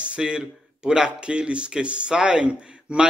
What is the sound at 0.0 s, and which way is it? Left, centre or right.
Speech, right.